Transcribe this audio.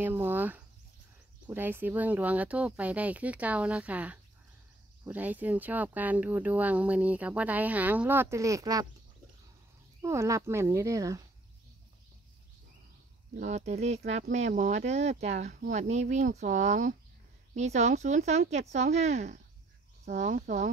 แม่หมอ ผู้ใดสิเบิ่งดวงก็โทรไปได้คือเก่านะคะ ผู้ใดชื่นชอบการดูดวง มื้อนี้ก็บ่ได้หาง รอแต่เลขลับ โอ้ ลับแม่นอยู่เด้อเหรอ รอแต่เลขลับแม่หมอเด้อจ้ะ งวดนี้วิ่ง 2 มี 20 27 25 22